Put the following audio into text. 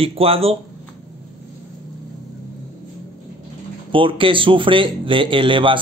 Licuado porque sufre de elevación.